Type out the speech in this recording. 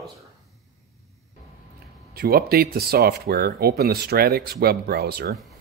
To update the software, open the Stratix web browser.